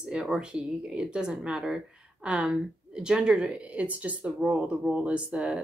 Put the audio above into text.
Or he, it doesn't matter. Gender, it's just the role. The role is the